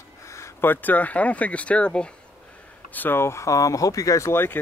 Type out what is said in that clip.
But I don't think it's terrible. So I hope you guys like it.